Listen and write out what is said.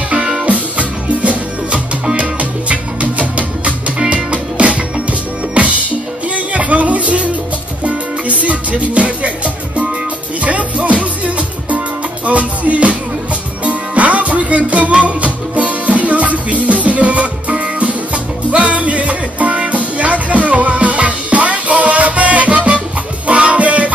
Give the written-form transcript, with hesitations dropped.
Yɛnyɛ fa ho sin isi tetu adɛ. Yɛ fa ho sin ɔnsi African kabo na ɔsi pinyin sinema. Kwame yakanawa.